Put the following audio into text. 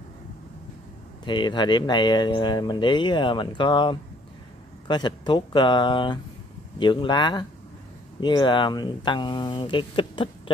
Thì thời điểm này mình để ý mình có xịt thuốc dưỡng lá với tăng cái kích thích.